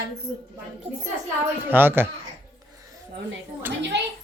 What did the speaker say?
हा का?